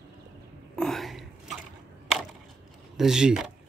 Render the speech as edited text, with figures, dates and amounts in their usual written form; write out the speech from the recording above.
Ой. Подожди.